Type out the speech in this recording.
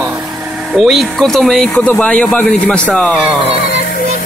おいっ子とめいっ子とバイオパークに来ました。